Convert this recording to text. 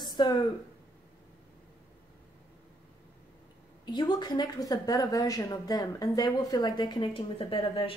Though you will connect with a better version of them, and they will feel like they're connecting with a better version.